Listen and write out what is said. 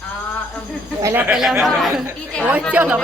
ไปแล้ว ไปแล้วเนาะ โอ้ย เที่ยวเรา